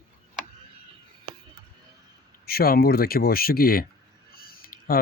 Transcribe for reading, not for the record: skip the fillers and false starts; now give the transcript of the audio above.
Şu an buradaki boşluk iyi.